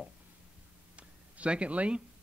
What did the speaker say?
Secondly,